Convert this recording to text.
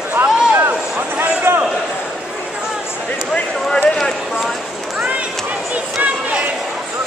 Up and go. On the head and go. He's reaching right in at you, Brian. All right, 50 seconds.